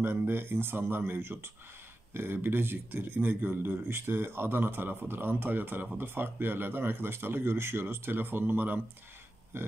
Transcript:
Bende insanlar mevcut. Bilecik'tir, İnegöl'dür, işte Adana tarafıdır, Antalya tarafıdır. Farklı yerlerden arkadaşlarla görüşüyoruz. Telefon numaram